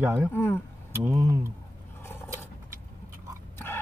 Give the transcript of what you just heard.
응.